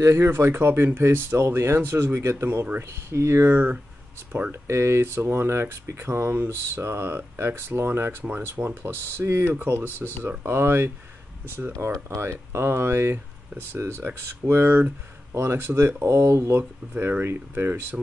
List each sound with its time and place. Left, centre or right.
0.0 s speech: right
16.9 s speech: right